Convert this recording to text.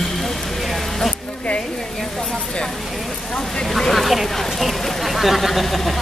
Okay. Sounds good to me.